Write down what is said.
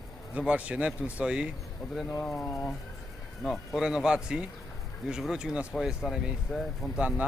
Zobaczcie, Neptun stoi po renowacji. Już wrócił na swoje stare miejsce, fontanna.